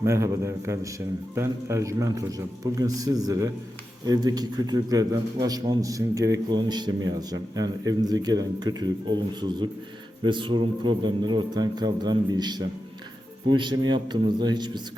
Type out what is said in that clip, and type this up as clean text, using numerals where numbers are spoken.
Merhaba değerli kardeşlerim, ben Ercüment Hoca. Bugün sizlere evdeki kötülüklerden ulaşmanız için gerekli olan işlemi yazacağım. Yani evinize gelen kötülük, olumsuzluk ve sorun problemleri ortadan kaldıran bir işlem. Bu işlemi yaptığımızda hiçbir sıkıntı